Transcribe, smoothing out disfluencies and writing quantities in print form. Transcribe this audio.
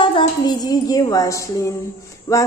बाद आप लीजिए ये वैसलीन।